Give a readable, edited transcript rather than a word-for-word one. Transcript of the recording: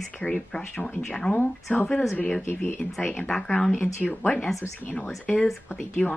Security professional in general. So hopefully this video gave you insight and background into what an SOC analyst is, what they do on